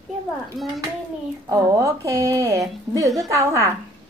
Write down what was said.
ที่บอกมันไม่มี โอเค ดื้อคือเก่าค่ะ